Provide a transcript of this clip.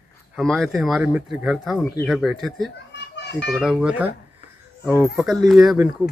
हम आए थे, हमारे मित्र घर था, उनके घर बैठे थे, ये पकड़ा हुआ था और पकड़ लिए। अब इनको।